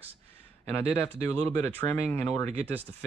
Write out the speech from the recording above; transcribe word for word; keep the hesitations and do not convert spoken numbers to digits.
And I did have to do a little bit of trimming in order to get this to fit.